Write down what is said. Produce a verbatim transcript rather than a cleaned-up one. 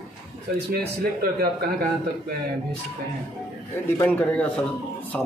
Sir, इसमें select करके आप कहाँ कहाँ तक भेज सकते हैं? ये डिपेंड करेगा सर।